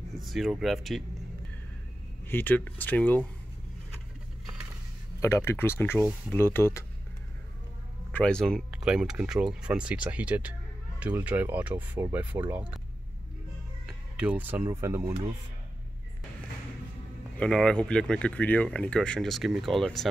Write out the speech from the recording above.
Zero gravity, heated steering wheel, adaptive cruise control, Bluetooth, trizone climate control, front seats are heated, dual drive auto 4x4 lock, dual sunroof and the moonroof. And I hope you like my quick video. Any question, just give me a call at